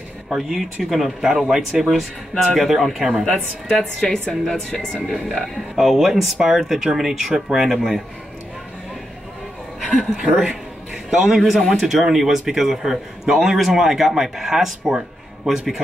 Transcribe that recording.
Are you two gonna battle lightsabers together on camera? That's Jason. That's Jason doing that. What inspired the Germany trip randomly? Her. The only reason I went to Germany was because of her. The only reason why I got my passport was because